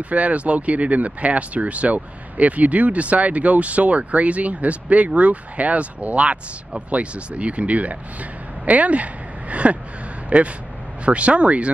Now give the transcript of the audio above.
For that is located in the pass-through. So if you do decide to go solar crazy, this big roof has lots of places that you can do that. And if for some reason